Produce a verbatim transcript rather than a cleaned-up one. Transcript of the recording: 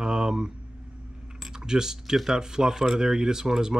Um, just get that fluff out of there. You just want as much.